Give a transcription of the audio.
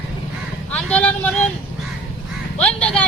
आंदोलन म्हणून बंद.